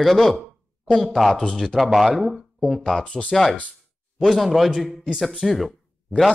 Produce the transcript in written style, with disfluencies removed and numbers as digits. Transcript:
Navegador. Contatos de trabalho, contatos sociais. Pois no Android isso é possível. Graças